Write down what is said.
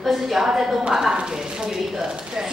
29号在东华大学，它有一个。